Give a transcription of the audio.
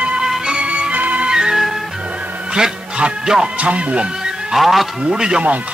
เคล็ดขัดยอกช้ำบวมทาถูด้วยยาหม่อง